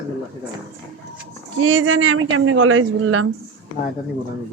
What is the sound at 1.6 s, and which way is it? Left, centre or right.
Speech, right.